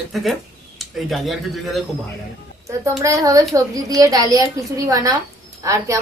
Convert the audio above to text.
এর থেকে এই ডালিয়ার খিচুড়ি খেতে খুব ভালো লাগে। তো তোমরা এভাবে সবজি দিয়ে ডালিয়ার খিচুড়ি বানাও আর কেমন।